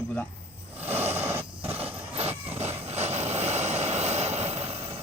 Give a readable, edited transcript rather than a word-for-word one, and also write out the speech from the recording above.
தான்.